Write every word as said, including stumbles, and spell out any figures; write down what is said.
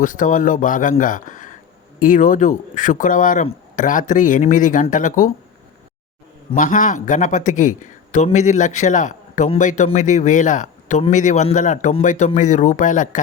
ఉత్సవాల్లో భాగంగా ఈరోజు శుక్రవారం రాత్రి ఎనిమిది గంటలకు మహాగణపతికి తొమ్మిది లక్షల తొంభై తొమ్మిది వేల తొమ్మిది వందల తొంభై తొమ్మిది రూపాయల.